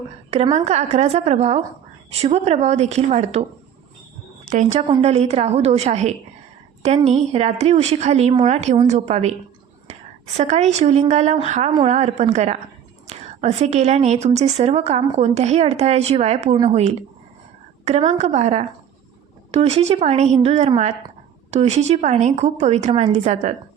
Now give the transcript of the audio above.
क्रमांक 11चा प्रभाव, शुभ प्रभाव देखील वाढतो. त्यांच्या कुंडलीत राहू दोष आहे त्यांनी रात्री उशीखाली मुळा ठेवून झोपावे. सकाळी शिवलिंगाला हा मुळा अर्पण करा. असे केल्याने तुमचे सर्व काम कोणत्याही अडथळ्याशिवाय पूर्ण होईल. क्रमांक 12, तुळशीची पाने. हिंदू धर्मात तुळशीची पाने खूप पवित्र मानली जातात.